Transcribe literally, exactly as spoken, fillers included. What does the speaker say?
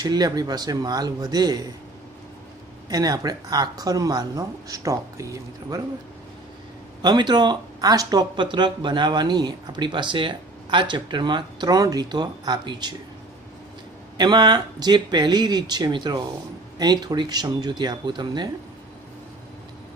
છેલ્લે આપણી પાસે માલ વધે એને આપણે આખર માલનો સ્ટોક કહીએ મિત્રો, બરાબર. હવે મિત્રો, આ સ્ટોક પત્રક બનાવવાની આપણી પાસે આ ચેપ્ટરમાં ત્રણ રીતો આપી છે. એમાં જે પહેલી રીત છે મિત્રો, એની થોડીક સમજૂતી આપું તમને.